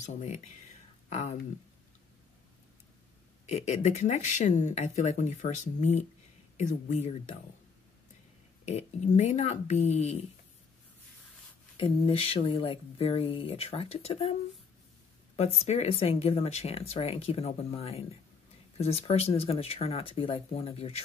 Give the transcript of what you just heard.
Soulmate. The connection, I feel like when you first meet, is weird though. It may not be initially like very attracted to them, but Spirit is saying give them a chance, right? And keep an open mind, because this person is going to turn out to be like one of your